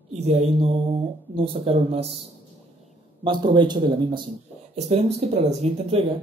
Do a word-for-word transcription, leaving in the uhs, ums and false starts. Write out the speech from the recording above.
Y de ahí no, no sacaron más, más provecho de la misma cinta. Esperemos que para la siguiente entrega.